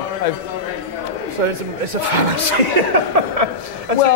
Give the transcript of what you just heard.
So it's a fallacy. Well,